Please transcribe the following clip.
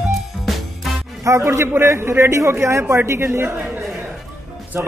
ठाकुर जी पूरे रेडी होके आए हैं पार्टी के लिए।